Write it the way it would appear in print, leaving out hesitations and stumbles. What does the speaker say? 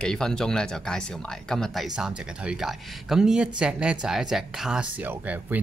幾分鐘咧就介紹埋今日第三隻嘅推介。咁呢一隻咧就係一隻 Casio 嘅。